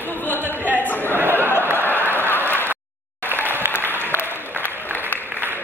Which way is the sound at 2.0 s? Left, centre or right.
Right.